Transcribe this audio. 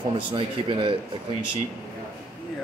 Performance tonight, keeping a clean sheet. Yeah.